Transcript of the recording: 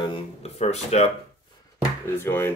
And the first step is going